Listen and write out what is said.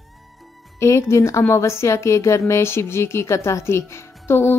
एक दिन अमावस्या के घर में शिवजी की कथा थी, तो।